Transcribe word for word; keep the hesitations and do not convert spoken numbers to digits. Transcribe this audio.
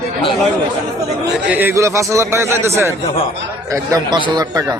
এ- এগুলো পাঁচ হাজার টাকা চাইতেছেন? একদম পাঁচ হাজার টাকা।